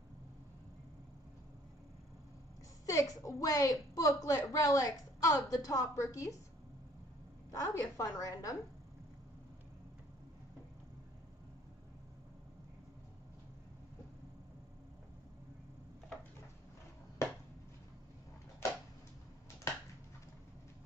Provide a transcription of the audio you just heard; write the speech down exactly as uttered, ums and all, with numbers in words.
Six-way booklet relics of the top rookies. That'll be a fun random.